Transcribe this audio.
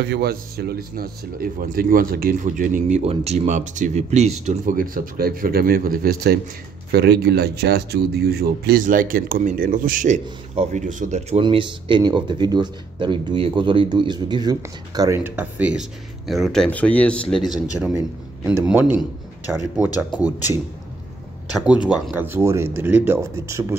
Viewers, hello listeners, hello everyone. Thank you once again for joining me on DMAPS TV. Please don't forget to subscribe if you're coming for the first time. For regular, just do the usual. Please like and comment and also share our video so that you won't miss any of the videos that we do here, because what we do is we give you current affairs in real time. So yes, ladies and gentlemen, in the morning, taripota kuti Takudzwa Ngadziore, the leader of the Triple